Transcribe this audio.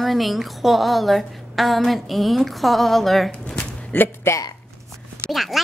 I'm an ink hauler. I'm an ink hauler. Look at that. We got.